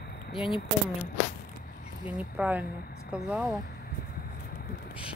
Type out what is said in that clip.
Я не помню, я неправильно сказала. Лучше.